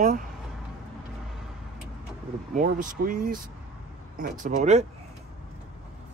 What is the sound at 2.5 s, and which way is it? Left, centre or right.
Speech, right.